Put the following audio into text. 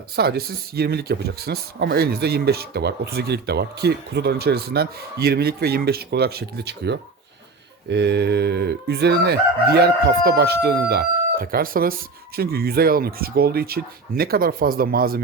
Sadece siz 20'lik yapacaksınız ama elinizde 25'lik de var, 32'lik de var ki kutuların içerisinden 20'lik ve 25'lik olarak şekilde çıkıyor. Üzerine diğer pafta başlığını da takarsanız, çünkü yüzey alanı küçük olduğu için ne kadar fazla malzeme